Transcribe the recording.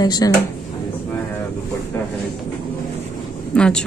Collection है। इसमें है दुपट्टा है। अच्छा।